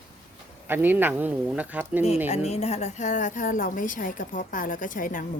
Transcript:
อันนี้หนังหมูนะครับเน้น นี่อันนี้นะคะถ้าเราไม่ใช้กระเพาะปลาเราก็ใช้หนังหมู